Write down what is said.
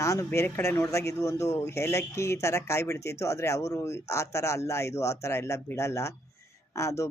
ನಾನು ಬೇರೆ ಕಡೆ ನೋಡಿದಾಗ ಇದು ಒಂದು ಏಲಕ್ಕಿ ಥರ ಕಾಯಿ ಬಿಡ್ತಿತ್ತು. ಆದರೆ ಅವರು ಆ ಥರ ಅಲ್ಲ, ಇದು ಆ ಥರ ಎಲ್ಲ ಬಿಡಲ್ಲ ಅದು.